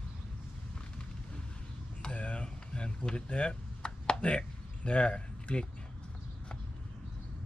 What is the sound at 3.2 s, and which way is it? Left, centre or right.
Chop, left.